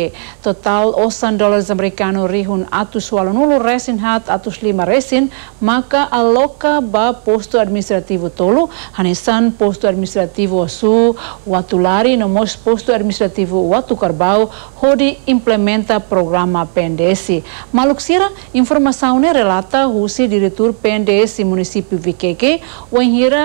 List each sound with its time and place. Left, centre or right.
0.0 s a woman's voice: left